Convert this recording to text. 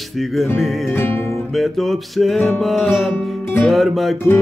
Στιγμή μου με το ψέμα φαρμακό.